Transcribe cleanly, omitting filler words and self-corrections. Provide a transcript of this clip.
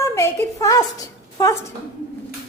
Make it fast, fast.